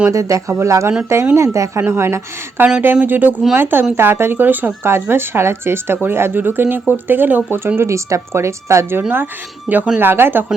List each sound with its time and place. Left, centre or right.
0.1 s speech: right
2.8 s speech: right
7.8 s speech: right